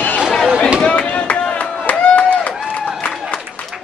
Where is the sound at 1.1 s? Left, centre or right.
Left.